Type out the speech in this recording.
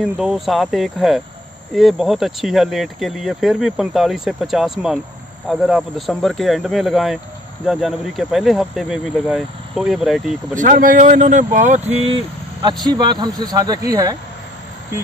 3271 है, ये बहुत अच्छी है लेट के लिए। फिर भी 45 से 50 मन अगर आप दिसंबर के एंड में लगाएं या जनवरी के पहले हफ्ते में भी लगाएं तो ये वैरायटी एक बड़ी। किसान भाइयों, इन्होंने बहुत ही अच्छी बात हमसे साझा की है। कि।